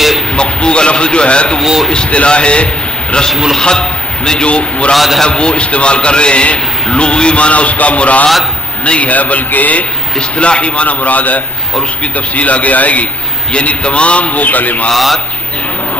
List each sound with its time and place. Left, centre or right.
0.4 s a man's voice: left
3.6 s speech: left
4.5 s a man's voice: left
4.9 s speech: centre
5.2 s a man's voice: left
8.8 s a man's voice: left
9.1 s a man's voice: left
10.3 s a man's voice: left
10.9 s a man's voice: left
12.0 s a man's voice: left
13.8 s a man's voice: left
14.9 s speech: centre